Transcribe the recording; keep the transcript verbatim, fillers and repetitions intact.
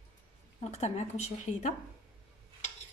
نقطع معكم شي وحيده.